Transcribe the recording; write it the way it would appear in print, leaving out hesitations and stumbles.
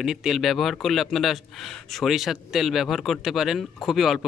তেল ব্যবহার করলে আপনারা সরিষার তেল ব্যবহার করতে পারেন, খুবই অল্প।